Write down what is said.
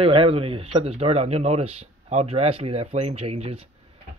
What happens when you shut this door down, you'll notice how drastically that flame changes.